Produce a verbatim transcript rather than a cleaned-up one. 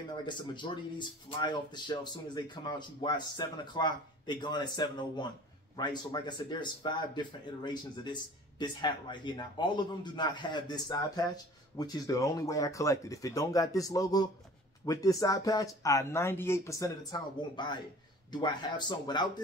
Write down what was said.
Like I said, majority of these fly off the shelf. As soon as they come out, you watch seven o'clock, they gone at seven oh one, right? So like I said, there's five different iterations of this, this hat right here. Now, all of them do not have this side patch, which is the only way I collect it. If it don't got this logo with this side patch, I ninety-eight percent of the time won't buy it. Do I have some without this?